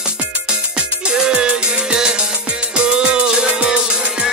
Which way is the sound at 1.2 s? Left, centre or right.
Centre.